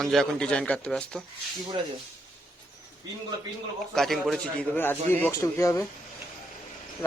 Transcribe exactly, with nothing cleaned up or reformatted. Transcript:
সঞ্জয় এখন ডিজাইন কাটতে ব্যস্ত, কি পড়ে আছে? কাটিং করে চিটিয়ে দেবে। আজকে বক্সটা উঠে যাবে।